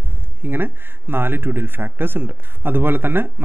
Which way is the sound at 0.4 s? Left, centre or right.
Right.